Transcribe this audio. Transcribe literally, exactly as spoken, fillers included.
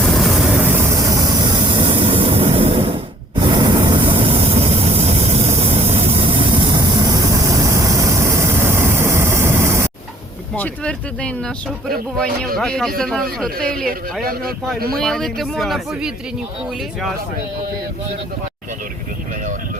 Четвертий день нашого перебування в біорезонанс готелі. Ми летимо на повітряній кулі.